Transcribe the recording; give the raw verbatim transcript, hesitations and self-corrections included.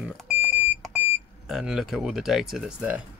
And look at all the data that's there.